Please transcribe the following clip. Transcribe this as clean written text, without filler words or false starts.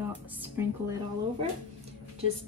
Sprinkle it all over. Just